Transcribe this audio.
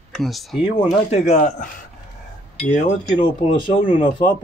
Ne znam. Ivo Natega je otkinuo polosovnu na FAP.